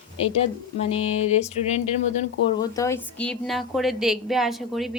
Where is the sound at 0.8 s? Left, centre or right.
Centre.